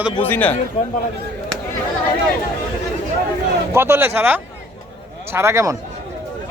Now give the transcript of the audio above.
তো বুঝি না। কত হলে ছাড়া? ছাড়া কেমন?